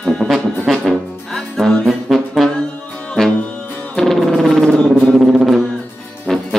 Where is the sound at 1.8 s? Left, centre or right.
Centre.